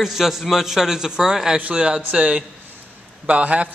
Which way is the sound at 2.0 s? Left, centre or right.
Right.